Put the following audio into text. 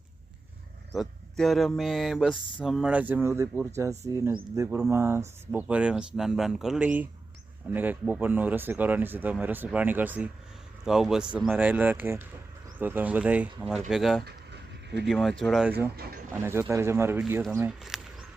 તો અત્યારે અમે બસ હમણાં જ અમે ઉદયપુર જશી અને ઉદયપુરમાં બપોરે અમે સ્નાન બાન કરી લઈએ અને કંઈક બપોરનું રસોઈ કરવાની છે, તો અમે રસોઈ પાણી કરશી. તો આવું બસ અમારે હાલ રાખે. તો તમે બધાય અમારે ભેગા વિડીયોમાં જોડાજો અને જોતા રહેજો અમારો વિડીયો તમે.